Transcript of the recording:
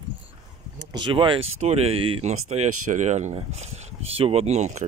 Живая история и настоящая, реальная. Все в одном, как.